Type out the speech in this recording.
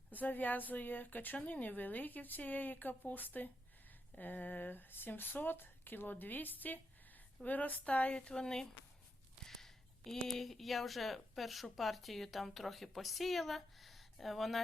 Зав'язує. Качани невеликі в цієї капусти. 700, кіло 200 виростають вони. І я вже першу партію там трохи посіяла. Вона